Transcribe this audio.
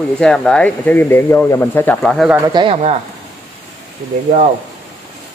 Quý vị xem đấy, mình sẽ ghim điện vô và mình sẽ chập lại thử coi nó cháy không nha. Ghim điện vô.